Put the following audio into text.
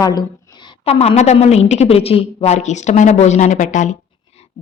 వాళ్ళు తమ అన్నదమ్ములను ఇంటికి పిలిచి వారికి ఇష్టమైన భోజనాన్ని పెట్టాలి.